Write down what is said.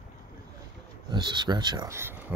That's a scratch house.